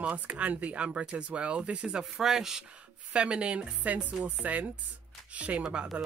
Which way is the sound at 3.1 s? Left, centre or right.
Right.